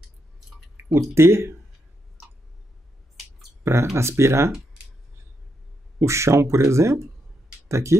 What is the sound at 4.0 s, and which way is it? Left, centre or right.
Speech, right.